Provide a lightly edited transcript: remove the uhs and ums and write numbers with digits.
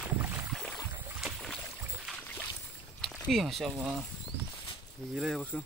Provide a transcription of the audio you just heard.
Ih, Masya Allah. Gila ya bosku.